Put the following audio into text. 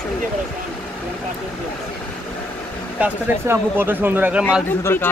কাজটা দেখছেন আপু কত সুন্দর, একবার মাল্টি সুতোর।